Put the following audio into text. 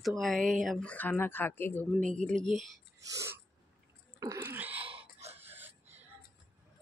तो आए अब खाना खा के घूमने के लिए।